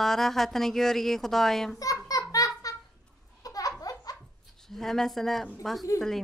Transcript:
Rohatini ko'rgin Xudoyim. Hammasini baxt tilayman.